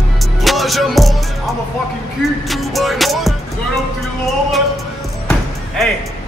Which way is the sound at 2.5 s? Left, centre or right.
Centre.